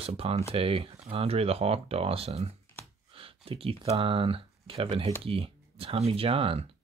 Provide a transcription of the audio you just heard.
Aponte, Andre the Hawk Dawson, Dickie Thon, Kevin Hickey, Tommy John.